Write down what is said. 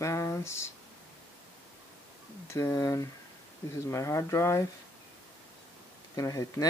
Advanced. Then this is my hard drive. Gonna hit next.